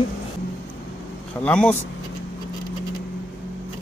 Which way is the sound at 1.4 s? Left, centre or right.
Centre.